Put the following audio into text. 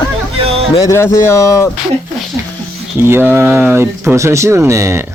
네, 들어가세요. 이야, 벌써 씻었네.